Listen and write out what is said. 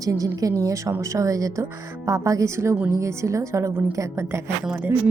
ঝিনঝিনকে নিয়ে সমস্যা হয়ে যেত। পাপা গেছিলো, বুনি গেছিলো। চলো বুনিকে একবার দেখাই তোমাদের।